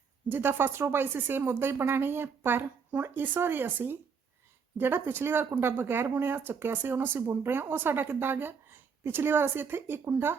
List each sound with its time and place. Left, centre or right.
0.3 s speech: right